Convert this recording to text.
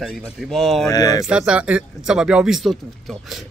Di matrimonio, è stata, insomma abbiamo visto tutto.